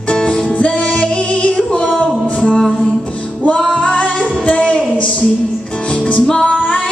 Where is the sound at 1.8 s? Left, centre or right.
Right.